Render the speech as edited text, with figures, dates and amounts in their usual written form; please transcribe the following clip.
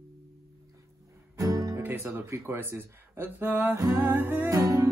Okay, so the pre-chorus is I thought.